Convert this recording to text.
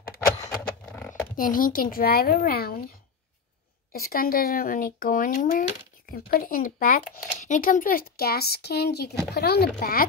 Then he can drive around. This gun doesn't really go anywhere. You can put it in the back. And it comes with gas cans you can put on the back.